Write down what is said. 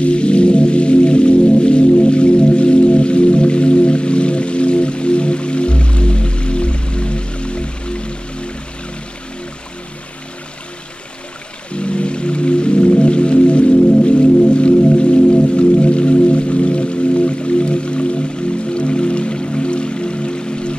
(no speech)